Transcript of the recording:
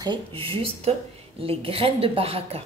Juste les graines de baraka.